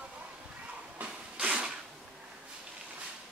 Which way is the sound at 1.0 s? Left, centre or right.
Right.